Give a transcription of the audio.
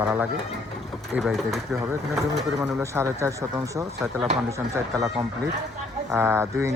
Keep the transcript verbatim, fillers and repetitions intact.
ভাড়া লাগে। এই বাড়িতে বিক্রি হবে। এখানে জমির পরিমাণ হলো সাড়ে চার শতাংশ, ছয়তলা ফাউন্ডেশন, চারতলা কমপ্লিট, দুই।